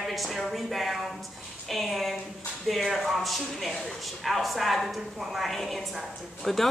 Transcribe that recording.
Their rebounds and their shooting average outside the three-point line and inside the three-point line. But don't.